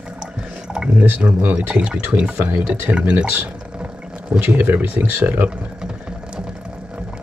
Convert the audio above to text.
And this normally only takes between 5 to 10 minutes once you have everything set up.